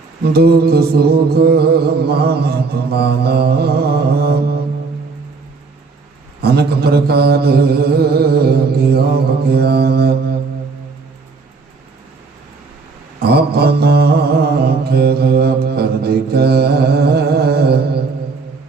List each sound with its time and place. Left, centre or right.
0.3 s mantra: right
6.4 s mantra: right
13.2 s mantra: right